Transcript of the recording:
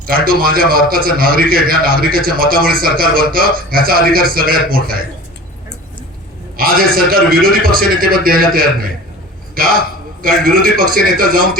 कारण तो माझ्या भारताचा नागरिक आहे. त्या नागरिकाच्या मतामुळे सरकार बनतं, ह्याचा अधिकार सगळ्यात मोठा आहे. आज हे सरकार विरोधी पक्ष नेतेपद द्यायला तयार नाही. का? कारण विरोधी पक्ष नेता जाऊन.